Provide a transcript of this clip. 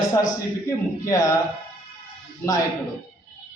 వైఎస్ఆర్సీపీకి ముఖ్య నాయకుడు.